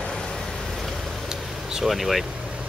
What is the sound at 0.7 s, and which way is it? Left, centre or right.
Vehicle, centre.